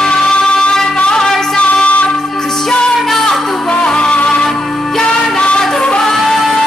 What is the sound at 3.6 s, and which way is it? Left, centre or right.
Music, left.